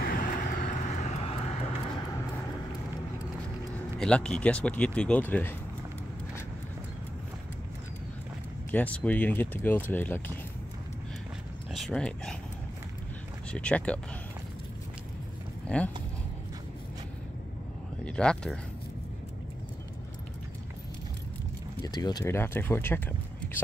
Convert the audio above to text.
Hey Lucky, guess what you get to go today? Guess where you're gonna get to go today, Lucky? That's right. It's your checkup. Yeah? Your doctor. You get to go to your doctor for a checkup. You excited?